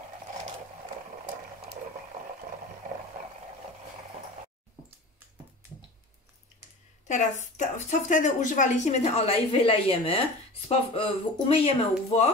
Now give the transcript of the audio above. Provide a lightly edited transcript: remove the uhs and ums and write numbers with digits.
Teraz, co wtedy używaliśmy ten olej, wylejemy, umyjemy wok.